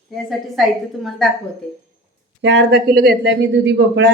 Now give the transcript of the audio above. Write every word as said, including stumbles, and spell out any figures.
त्यासाठी साहित्य तुम्हाला दाखवते. हे अर्धा किलो घेतलाय मी दुधी भोपळा.